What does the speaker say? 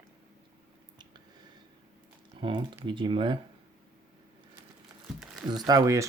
O, tu widzimy. Zostały jeszcze.